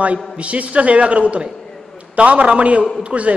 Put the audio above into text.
විශිෂ්ට සේවයක් කරපු උත්තමයෙක්. තාම රමණීය උත්කෘෂ්ඨ.